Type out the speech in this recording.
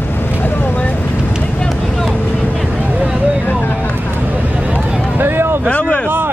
Hello, man. Yeah, there you go, man. Hey, Elvis. Elvis.